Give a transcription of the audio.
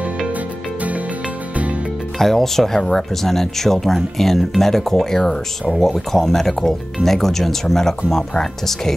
I also have represented children in medical errors, or what we call medical negligence or medical malpractice cases.